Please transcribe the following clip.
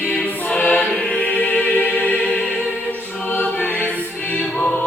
В селі чути.